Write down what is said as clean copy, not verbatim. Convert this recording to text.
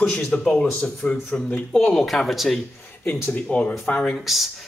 Pushes the bolus of food from the oral cavity into the oropharynx.